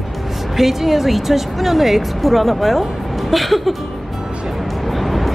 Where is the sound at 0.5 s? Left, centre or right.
Centre.